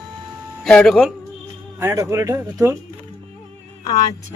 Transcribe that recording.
হ্যাঁ, এটা খোল, আয়নাটা খোল, এটা তোল। আচ্ছা।